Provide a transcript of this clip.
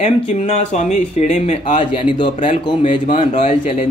M Chinnaswamy stadium में आज यानी 2 अप्रैल को मेजबान रॉयल।